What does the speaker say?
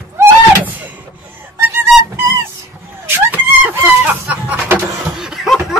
What? Look at that fish! Look at that fish!